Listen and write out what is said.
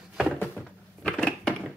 (no speech)